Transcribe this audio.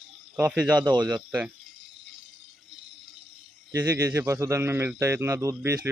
काफ़ी ज़्यादा हो जाता है। किसी किसी पशुधन में मिलता है इतना दूध, 20।